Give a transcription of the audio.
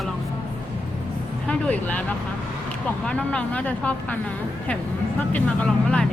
ลอง ให้ดูอีกแล้วนะคะหวังว่าน้องๆ น่าจะชอบกันนะ เห็นถ้ากินมาการองเมื่อไหร่